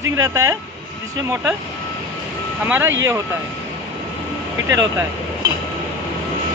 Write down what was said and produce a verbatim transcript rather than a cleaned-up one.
रहता है जिसमें मोटर हमारा ये होता है, फिटेड होता है।